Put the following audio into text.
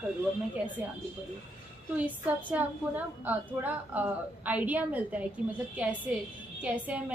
करूँ, अब मैं कैसे आगे बढ़ूँ। तो इस सब से आपको ना थोड़ा आइडिया मिलता है कि मतलब कैसे कैसे।